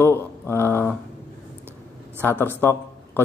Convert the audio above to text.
Shutterstock.